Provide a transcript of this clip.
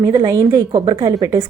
మీద లైన్గా ఈ కొబ్బరికాయలు పెట్టేసి.